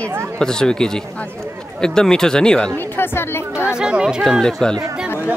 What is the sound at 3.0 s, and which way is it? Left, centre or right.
Speech, left.